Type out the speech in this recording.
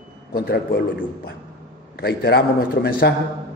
Contra el pueblo yumpa. Reiteramos nuestro mensaje.